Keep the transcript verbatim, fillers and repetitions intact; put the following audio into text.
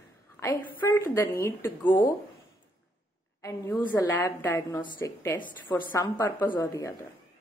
I felt the need to go and use a lab diagnostic test for some purpose or the other.